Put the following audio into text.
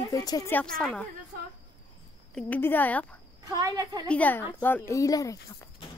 Göçet yapsana. Herkese sor. Bir daha yap. Kayla telefon Bir daha yap. Lan eğilerek yap.